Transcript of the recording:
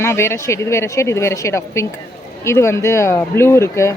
ஆனால் வேறு ஷேட், இது வேறு ஷேட், இது வேறு shade of pink. இது வந்து ப்ளூ இருக்குது.